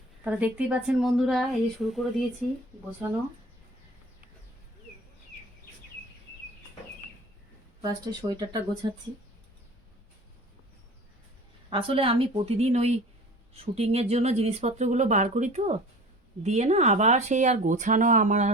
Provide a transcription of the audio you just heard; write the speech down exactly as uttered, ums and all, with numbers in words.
তাহলে দেখতেই পাচ্ছেন বন্ধুরা, এই শুরু করে দিয়েছি গোছানো। ফার্স্টে সোয়েটারটা গোছাচ্ছি। আসলে আমি প্রতিদিন ওই শুটিংয়ের জন্য জিনিসপত্রগুলো বার করি তো, দিয়ে না আবার সেই আর গোছানো আমার।